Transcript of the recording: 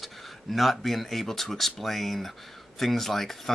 Not being able to explain things like